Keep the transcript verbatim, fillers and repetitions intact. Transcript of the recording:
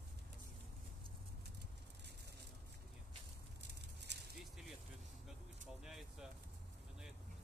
Помилуйте. двести лет в следующем году исполняется именно этому.